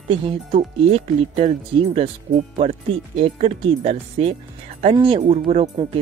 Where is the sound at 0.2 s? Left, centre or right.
Right.